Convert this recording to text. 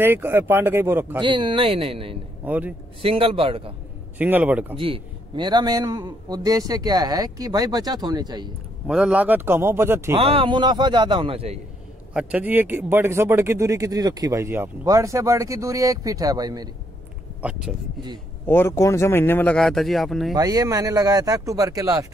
एक पांड का ही बो रखा? जी नहीं नहीं नहीं नहीं। और जी? सिंगल बर्ड का। सिंगल बर्ड का। जी, मेरा मेन उद्देश्य क्या है कि भाई बचत होनी चाहिए। मतलब लागत कम हो, बचत ठीक। हाँ, मुनाफा ज्यादा होना चाहिए। अच्छा जी, ये बर्ड से बर्ड की दूरी कितनी रखी भाई जी आपने? बर्ड से बर्ड की दूरी 1 फीट है भाई मेरी। अच्छा जी। जी। और कौन से महीने में लगाया था जी आपने? भाई ये मैंने लगाया था अक्टूबर के लास्ट।